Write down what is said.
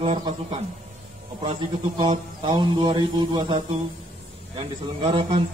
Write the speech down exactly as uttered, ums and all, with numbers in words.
Gelar pasukan Operasi Ketupat tahun dua ribu dua puluh satu yang diselenggarakan.